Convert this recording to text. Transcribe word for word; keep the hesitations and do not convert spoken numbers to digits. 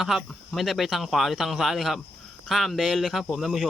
ครับ ไม่ได้ไปทางขวาหรือทางซ้ายเลยครับ ข้ามแดนเลยครับผมท่านผู้ชม